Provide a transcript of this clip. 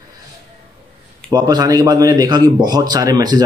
वापस आने के बाद मैंने देखा कि बहुत सारे मैसेज।